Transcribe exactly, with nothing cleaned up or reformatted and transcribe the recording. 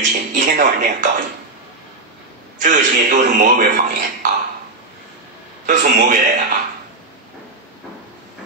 钱，一天到晚这样搞你，这些都是魔鬼谎言啊，都是从魔鬼来的啊。